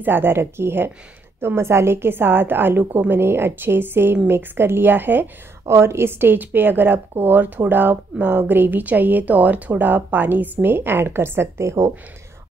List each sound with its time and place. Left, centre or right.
0.0 s a woman's voice: right
5.7 s a woman's voice: right